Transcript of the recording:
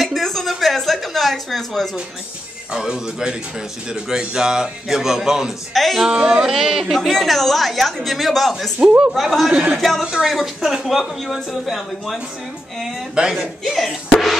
This one the best. Let them know how experience was with me. Oh, it was a great experience. She did a great job. Give her a bonus. Hey, I'm hearing that a lot. Y'all can give me a bonus. Woo-hoo. Right behind you on the count of three, we're going to welcome you into the family. 1, 2, and bang it. Yeah.